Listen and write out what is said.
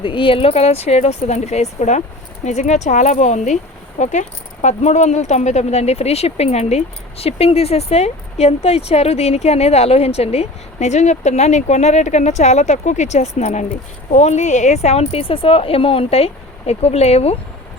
ఈ yellow colour shade వస్తుందండి face కూడా, నిజంగా చాలా బాగుంది. ఓకే, 1399 అండి, ఫ్రీ షిప్పింగ్ అండి. షిప్పింగ్ తీసేస్తే ఎంత ఇచ్చారు దీనికి అనేది ఆలోచించండి. నిజం చెప్తున్నా, నేను కొన్న రేటు కన్నా చాలా తక్కువకి ఇచ్చేస్తున్నానండి. ఓన్లీ ఏ 7 పీసెస్ ఏమో ఉంటాయి, ఎక్కువ లేవు.